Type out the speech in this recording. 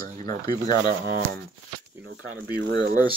You know, people gotta, you know, kind of be realistic.